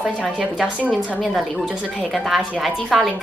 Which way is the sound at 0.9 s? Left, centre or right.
Centre.